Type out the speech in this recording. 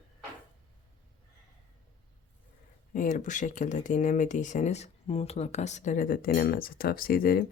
Eğer bu şekilde denemediyseniz mutlaka sizlere de denemenizi tavsiye ederim.